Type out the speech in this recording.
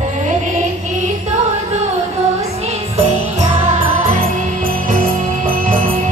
की तो दो दो।